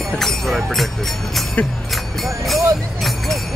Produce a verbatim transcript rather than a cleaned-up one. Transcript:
That's what I predicted.